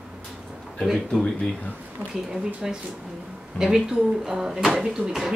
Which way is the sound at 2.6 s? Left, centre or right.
Centre.